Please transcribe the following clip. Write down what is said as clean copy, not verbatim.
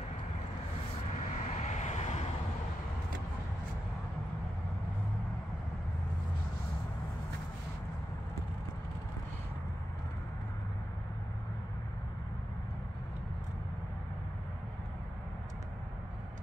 (no speech)